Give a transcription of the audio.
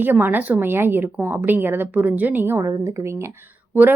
அதிகமான சுமையாக இருக்கும் அப்படிங்கிறத புரிஞ்சு நீங்கள் உணர்ந்துக்குவீங்க.